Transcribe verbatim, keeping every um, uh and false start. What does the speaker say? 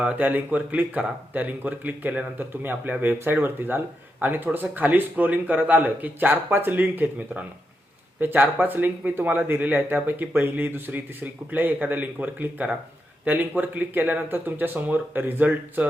त्या लिंकवर क्लिक करा. त्या लिंकवर क्लिक केल्यानंतर तुम्ही आपल्या वेबसाईटवरती जाल आणि थोडंसं खाली स्क्रोलिंग करत आलं की चार पाच लिंक आहेत मित्रांनो. ते चार पाच लिंक मी तुम्हाला दिलेले आहेत. त्यापैकी पहिली, दुसरी, तिसरी कुठल्याही एखाद्या लिंकवर क्लिक करा. त्या लिंकवर क्लिक केल्यानंतर तुमच्या समोर रिझल्टचं.